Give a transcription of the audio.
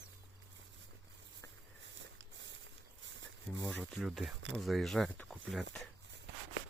І можуть люди, ну, заїжджають купляти.